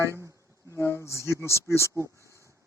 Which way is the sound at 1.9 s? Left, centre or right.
Right.